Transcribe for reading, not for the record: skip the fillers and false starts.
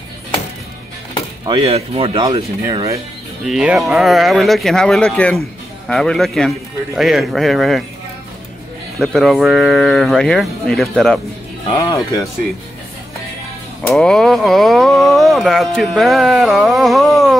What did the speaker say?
Oh yeah, it's more dollars in here, right? Yep. All right, how we looking? How we looking? How we looking? Right here, right here, right here. Flip it over right here, and you lift that up. Oh, okay, I see. Oh, not too bad. Oh.